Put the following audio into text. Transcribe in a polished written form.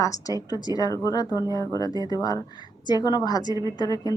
লাস্টে একটু জিরার গুঁড়া, ধনিয়ার গুঁড়া দিয়ে দেবো। আর যে কোনো ভাজির ভিতরে কিন্তু।